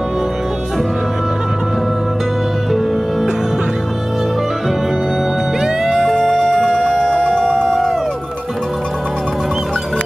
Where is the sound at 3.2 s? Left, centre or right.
Centre.